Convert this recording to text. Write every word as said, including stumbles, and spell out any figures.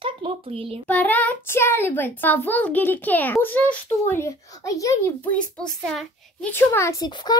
Как мы уплыли. Пора отчаливать по Волге-реке. Уже что ли? А я не выспался. Ничего, Максик, в